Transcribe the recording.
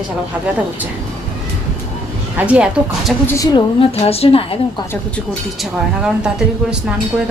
শালা হাত ব্যথা করছে। আজকে এত কাচাকুচি ছিল না, থার্সডে না একদম কাচাকুচি করতে ইচ্ছা করে না, কারণ তাড়াতাড়ি করে স্নান করে।